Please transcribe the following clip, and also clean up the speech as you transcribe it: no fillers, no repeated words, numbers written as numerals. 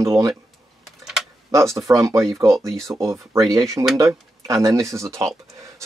On it. That's the front where you've got the sort of radiation window, and then this is the top. So